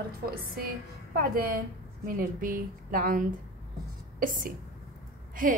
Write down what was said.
فوق ال C، بعدين من ال B لعند ال C.